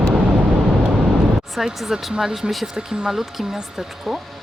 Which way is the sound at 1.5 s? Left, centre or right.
Centre.